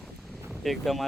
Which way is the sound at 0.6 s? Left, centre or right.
Centre.